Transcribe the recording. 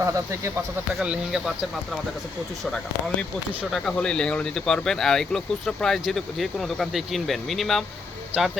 হাজার থেকে 5,000 টাকার লেহেঙ্গা পাচ্ছেন মাত্র আমাদের কাছে 2500 টাকা। অনলি 2500 টাকা হলে লেহেঙ্গাগুলো নিতে পারবেন। আর এগুলো খুচরো প্রাইস যে কোনো দোকান থেকে কিনবেন মিনিমাম 4 থেকে